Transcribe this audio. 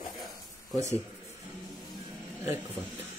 Così. Ecco fatto.